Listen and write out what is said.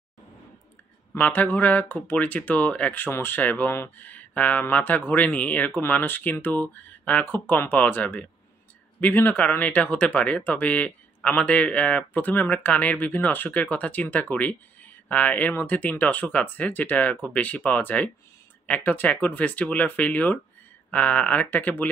মাথা ঘোরা খুব পরিচিত এক সমস্যা এবং মাথা ঘোরেনি এরকম মানুষ কিন্তু খুব কম পাওয়া যাবে। বিভিন্ন কারণে এটা হতে পারে। তবে আমাদের প্রথমে আমরা কানের বিভিন্ন অসুখের কথা চিন্তা করি। এর মধ্যে তিনটা অসুখ আছে যেটা খুব বেশি পাওয়া যায়। একটা হচ্ছে acute vestibular failure, আরেকটাকে বলি।